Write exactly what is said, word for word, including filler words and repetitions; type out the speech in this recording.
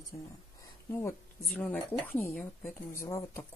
Ну вот, зеленой кухни я вот поэтому взяла вот такую.